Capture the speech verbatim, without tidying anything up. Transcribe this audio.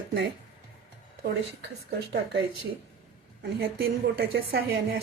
नाही, थोडीशी खसखस टाकायची आणि ह्या तीन बोटाच्या साह्याने.